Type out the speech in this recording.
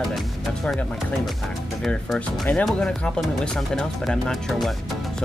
That's where I got my claimer pack, the very first one. And then we're gonna complement with something else, but I'm not sure what. So